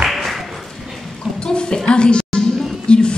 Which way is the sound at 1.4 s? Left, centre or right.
Left.